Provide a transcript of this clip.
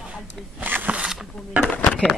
Okay.